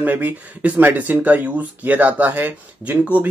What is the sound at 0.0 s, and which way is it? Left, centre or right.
Speech, right.